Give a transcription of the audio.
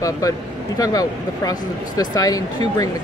But you talk about the process of deciding to bring the